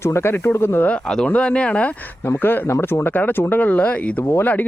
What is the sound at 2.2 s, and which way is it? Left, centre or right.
Speech, left.